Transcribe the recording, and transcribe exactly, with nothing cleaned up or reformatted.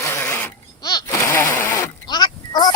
นี่ เห็นไหมครับโอ้โห